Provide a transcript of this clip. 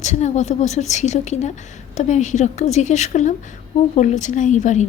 না গত বছর ছিল কি না, তবে আমি হীরককেও জিজ্ঞেস করলাম, ও বললো যে না এইবারই।